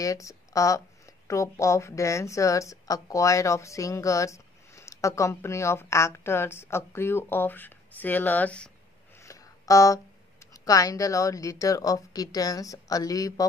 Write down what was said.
A troupe of dancers, a choir of singers, a company of actors, a crew of sailors, a kindle or litter of kittens, a leap.